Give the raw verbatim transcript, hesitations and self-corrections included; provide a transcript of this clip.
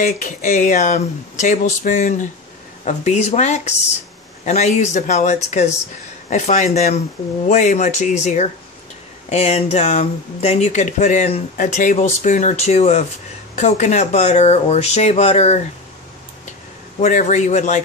Take a um, tablespoon of beeswax, and I use the pellets 'cause I find them way much easier. And um, then you could put in a tablespoon or two of coconut butter or shea butter, whatever you would like.